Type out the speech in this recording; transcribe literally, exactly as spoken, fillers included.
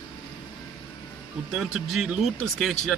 O tanto de lutas que a gente já